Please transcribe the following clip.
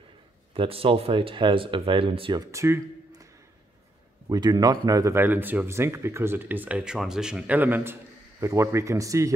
That sulfate has a valency of 2. We do not know the valency of zinc because it is a transition element, but what we can see